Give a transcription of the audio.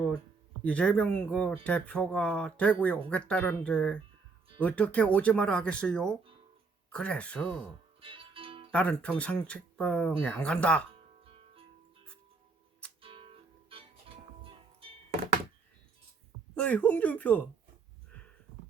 이재명 그 대표가 대구에 오겠다는데 어떻게 오지 마라 하겠어요? 그래서 나는 평상책방에 안 간다. 어이, 홍준표.